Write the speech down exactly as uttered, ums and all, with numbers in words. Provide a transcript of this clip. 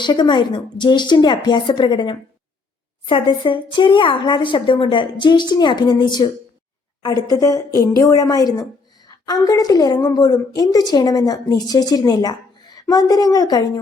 ആകർഷകമായിരുന്നു ജ്യേഷ്ഠന്റെ അഭ്യാസ പ്രകടനം. സദസ്സ് ചെറിയ ആഹ്ലാദ ശബ്ദം കൊണ്ട് ജ്യേഷ്ഠനെ അഭിനന്ദിച്ചു. അടുത്തത് എന്റെ ഊഴമായിരുന്നു. അങ്കണത്തിൽ ഇറങ്ങുമ്പോഴും എന്തു ചെയ്യണമെന്ന് നിശ്ചയിച്ചിരുന്നില്ല. വന്ദനങ്ങൾ കഴിഞ്ഞു.